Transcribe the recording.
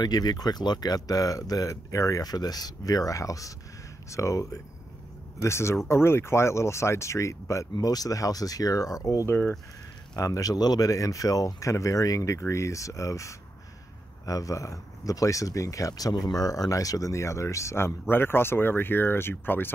To give you a quick look at the area for this Veara house. So this is a really quiet little side street, but most of the houses here are older. There's a little bit of infill, kind of varying degrees of the places being kept. Some of them are nicer than the others. Right across the way over here, as you probably saw.